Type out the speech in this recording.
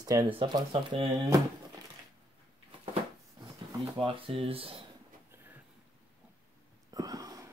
Stand this up on something. Let's get these boxes.